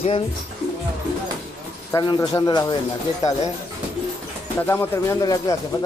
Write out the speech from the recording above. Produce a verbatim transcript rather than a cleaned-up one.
Están enrollando las vendas, ¿qué tal, eh? Ya estamos terminando la clase. Falta